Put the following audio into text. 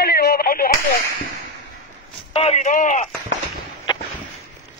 ဟုတ်တယ်ဟုတ်တယ်။ ပါပြီနော်။